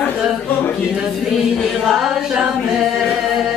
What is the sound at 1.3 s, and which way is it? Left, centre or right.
Chant, centre.